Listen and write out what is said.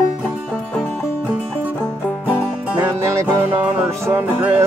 Now Nellie put on her Sunday dress.